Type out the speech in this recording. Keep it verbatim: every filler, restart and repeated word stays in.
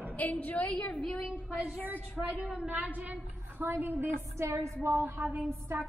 Enjoy your viewing pleasure. Try to imagine climbing these stairs while having stacked.